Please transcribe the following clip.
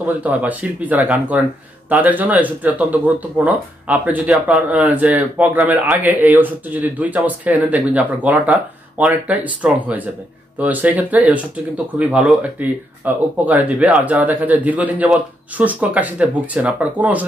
দিতে হয় বা শিল্পী যারা গান করেন তাদের জন্য এই ওষুধটি অত্যন্ত গুরুত্বপূর্ণ। আপনি যদি আপনার যে প্রোগ্রামের আগে এই ওষুধটি যদি 2 চামচ খেয়ে নেন, দেখবেন যে আপনার গলাটা অনেকটাই স্ট্রং হয়ে যাবে। তো সেই ক্ষেত্রে এই ওষুধটি কিন্তু খুবই ভালো একটি উপকারে দিবে। আর যারা দেখা যায় দীর্ঘদিন যাবৎ শুষ্ক কাশিতে ভুগছেন, আপনার কোনো ওষুধ